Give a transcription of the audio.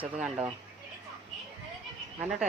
കണ്ടോ, നല്ല.